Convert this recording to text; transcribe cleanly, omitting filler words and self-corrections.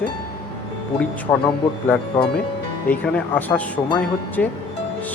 পুরীর 6 নম্বর প্ল্যাটফর্মে। এইখানে আসার সময় হচ্ছে।